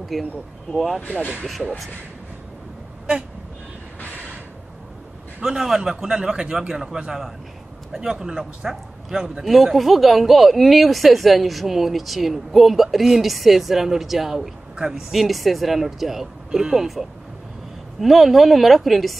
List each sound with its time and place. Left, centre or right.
0.1 s a man's voice: centre
5.4 s a man's voice: centre
18.0 s a man's voice: centre